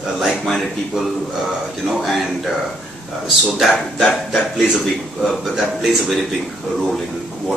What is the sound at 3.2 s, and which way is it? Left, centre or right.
Speech, centre.